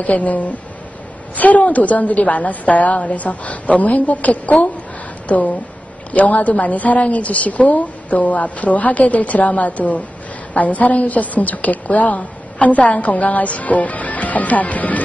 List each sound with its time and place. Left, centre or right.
0.0 s a woman's voice: left